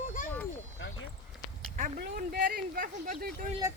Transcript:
આ બ્લુ ને બેરી ને પાછું બધું તું.